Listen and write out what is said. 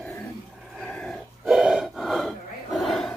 You all right over there?